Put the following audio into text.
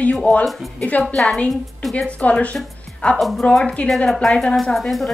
You all, if you are planning to get scholarship, आप abroad के लिए अगर अप्लाई करना चाहते हैं तो।